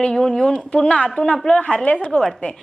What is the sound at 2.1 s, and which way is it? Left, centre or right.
Speech, centre.